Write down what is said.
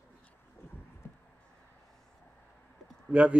We have